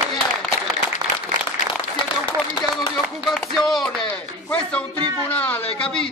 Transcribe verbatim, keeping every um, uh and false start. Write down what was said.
Niente. Siete un comitato di occupazione, questo è un tribunale, capite?